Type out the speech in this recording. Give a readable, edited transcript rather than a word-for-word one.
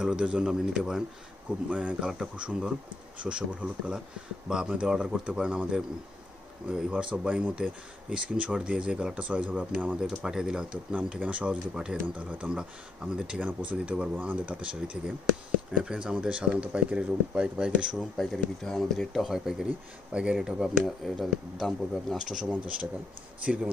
হলুদের জন্য আপনি নিতে পারেন। খুব কালারটা খুব সুন্দর, সর্ষে ফুল হলুদ কালার। বা আপনাদের অর্ডার করতে পারেন আমাদের হোয়াটসঅ্যাপ বা ইমোতে স্ক্রিনশট দিয়ে যে কালারটা চয়েস হবে আপনি আমাদেরকে পাঠিয়ে দিলে হয়তো নাম ঠিকানা সহ যদি পাঠিয়ে দেন তাহলে হয়তো আমরা আপনাদের ঠিকানা পৌঁছে দিতে পারবো আমাদের তাঁতের শাড়ি থেকে। ফ্রেন্ডস, আমাদের সাধারণত পাইকারি রুম, পাইকারি শোরুম, পাইকারি বিক্রি হয়, আমাদের রেটটা হয় পাইকারি রেট হবে আপনার, এটার দাম পড়বে আপনার 850 টাকা সিল্কের।